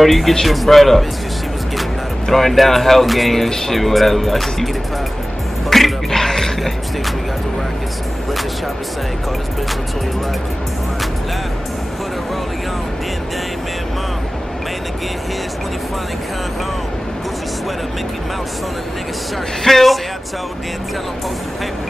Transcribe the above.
You get your bread up. Throwing down hell gang and shit, whatever. I see you. Put a rollie on, then Dame and Mom. Man to get his when he finally come home. Gucci sweater, Mickey Mouse on a nigga shirt. Phil. Say I told, then tell him post the paper.